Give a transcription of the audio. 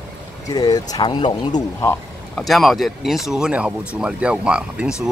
这个长隆路吼，啊，遮嘛有一个林淑芬的服务处嘛，伫遮有看林淑。